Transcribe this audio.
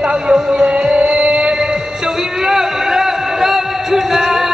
到永远。So we love, love, love tonight.